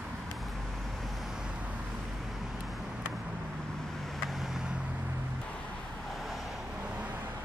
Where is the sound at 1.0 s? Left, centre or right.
Centre.